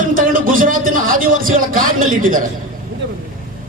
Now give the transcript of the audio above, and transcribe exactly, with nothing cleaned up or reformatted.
ತಗೊಂಡು ಗುಜರಾತಿನ ಆದಿವಾಸಿಗಳ ಕಾಡಿನಲ್ಲಿ ಇಟ್ಟಿದ್ದಾರೆ.